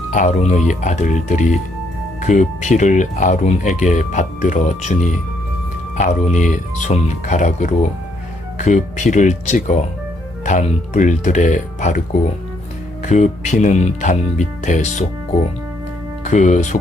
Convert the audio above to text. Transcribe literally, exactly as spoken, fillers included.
아론의 아들들이 그 피를 아론에게 받들어 주니 아론이 손가락으로 그 피를 찍어 단 뿔들에 바르고 그 피는 단 밑에 쏟고 그.